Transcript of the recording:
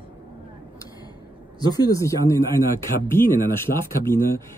So fühlt es sich an in einer Kabine, in einer Schlafkabine.